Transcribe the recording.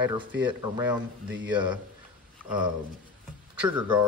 Fit around the trigger guard.